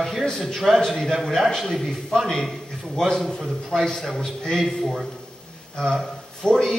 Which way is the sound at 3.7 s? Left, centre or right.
Left.